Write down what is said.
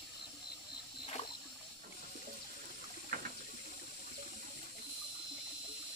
(no speech)